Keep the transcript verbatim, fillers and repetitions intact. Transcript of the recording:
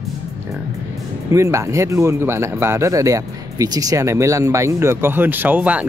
Nguyên bản hết luôn các bạn ạ, và rất là đẹp vì chiếc xe này mới lăn bánh được có hơn sáu vạn.